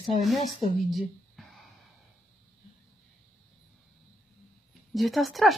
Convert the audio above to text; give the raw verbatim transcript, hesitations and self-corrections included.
Całe miasto widzi. Gdzie ta straż?